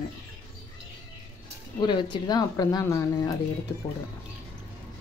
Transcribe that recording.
ஊற வச்சுட்டு தான் அப்புறம் தான் நான் அதை எடுத்து போடுவேன்.